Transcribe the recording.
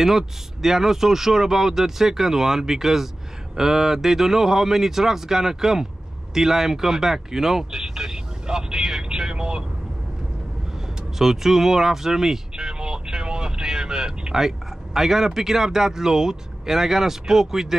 They are not so sure about the second one because they don't know how many trucks gonna come till I am come back, you know. After you, two more. So two more after me. Two more after you, mate. I gonna pick it up that load and I gonna spoke with them.